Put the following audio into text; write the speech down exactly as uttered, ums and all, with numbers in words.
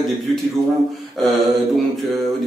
Des beauty gurus, euh, donc euh, au